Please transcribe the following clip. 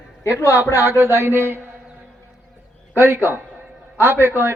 એટલું આપણે આગળ જઈને કરી કહો આપે કહો.